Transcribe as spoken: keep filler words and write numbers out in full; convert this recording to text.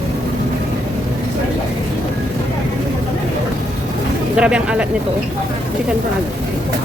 Grabe ang alat nito, oh. Chicken talaga.